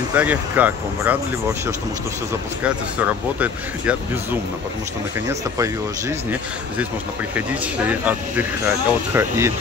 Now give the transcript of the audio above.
Комментариях, как вам, рады ли вы вообще, что все запускается, все работает. Я безумно, потому что наконец-то появилась жизнь, и здесь можно приходить и отдыхать. Отдыха и